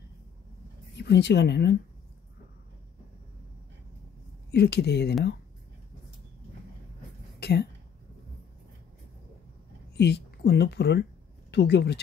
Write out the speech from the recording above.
이번 시간에는 이렇게 돼야 되나요? 이렇게 이 원로프를 두 겹으로.